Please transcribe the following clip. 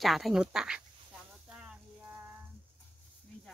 Chả thành một tạ. Chả một tạ thì mình.